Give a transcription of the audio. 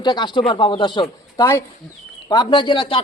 Customer পাবো দর্শক। তাই পাবনা জেলা।